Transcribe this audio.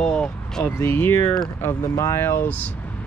Of the year, of the miles.